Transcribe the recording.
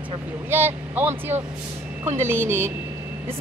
Interview. Yeah, I want to you Kundalini. This